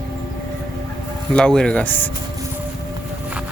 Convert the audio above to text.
লাউয়ের গাছ।